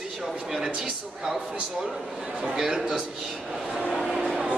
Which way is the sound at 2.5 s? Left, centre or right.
Centre.